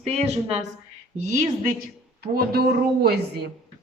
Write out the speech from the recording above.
Теж у нас їздить по дорозі.